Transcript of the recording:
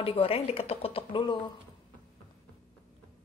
Digoreng, diketuk-ketuk dulu.